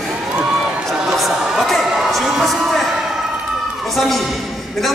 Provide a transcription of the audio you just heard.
J'adore ça. Ok, je vais vous présenter nos amis. Mesdames.